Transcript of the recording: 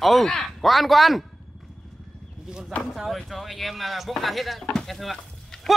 Ừ, có ăn, có ăn. Rồi cho anh em bốc ra hết đấy, em thơm ạ.